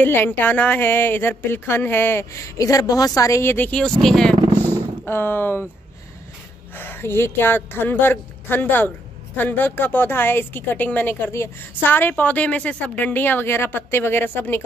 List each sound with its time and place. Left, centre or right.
0.0 s a woman's voice: left
2.5 s a woman's voice: left
3.4 s a woman's voice: left
3.7 s speech: centre
5.0 s a woman's voice: left
6.8 s a woman's voice: left